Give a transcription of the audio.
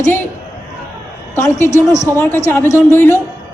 কালকের জন্য সবার কাছে আবেদন রইল।